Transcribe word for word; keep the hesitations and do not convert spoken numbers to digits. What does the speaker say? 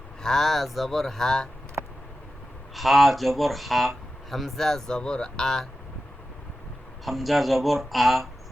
হা জবর হা। হা জবর হা। হামজা জবর আ। হামজা জবর আ।